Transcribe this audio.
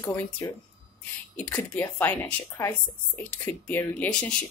Going through. It could be a financial crisis. It could be a relationship.